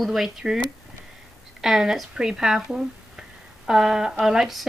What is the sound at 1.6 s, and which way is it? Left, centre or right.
Speech, centre.